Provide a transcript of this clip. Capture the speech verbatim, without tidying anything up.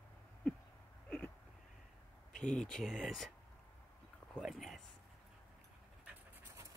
Peaches. Goodness.